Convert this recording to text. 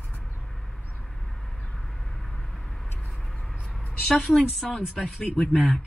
Shuffling Songs by Fleetwood Mac.